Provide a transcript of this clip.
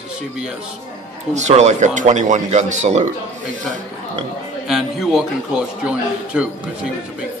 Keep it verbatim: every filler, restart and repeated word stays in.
C B S. Sort of like a twenty-one gun salute. Exactly. And Hugh Auchincloss joined me too, because he was a big